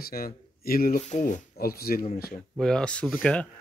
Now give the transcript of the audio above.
Sen 50lik bu 650 ming so'm. Boya issiqdik ha.